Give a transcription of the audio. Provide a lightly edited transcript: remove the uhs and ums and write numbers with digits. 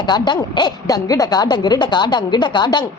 டக்கா tongue, A tongue டக்கா டங்குரு டக்கா tongue டக்கா tongue.